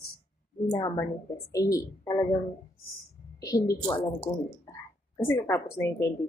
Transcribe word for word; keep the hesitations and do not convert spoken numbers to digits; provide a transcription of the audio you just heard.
Minamanifest. Eh, talagang hindi ko alam kung, kasi natapos na yung twenty.